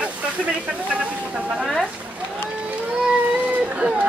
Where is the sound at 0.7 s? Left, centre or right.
Right.